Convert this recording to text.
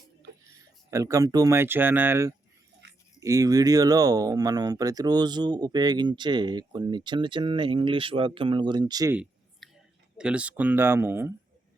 Welcome to my channel. ఈ వీడియోలో మనం ప్రతిరోజు ఉపయోగించే కొన్ని చిన్న చిన్న ఇంగ్లీష్ వాక్యముల గురించి తెలుసుకుందాము.